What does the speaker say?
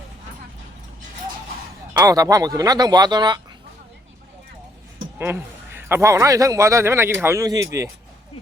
เอาถ้าพร้อมก็คือมันนอนทั้งบ่อตัวเนาะ เอาพร้อมนอนอยู่ทั้งบ่อตัวจะไม่นั่งกินข้าวอยู่ที่ติ